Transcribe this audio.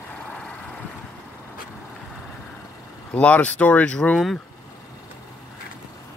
A lot of storage room.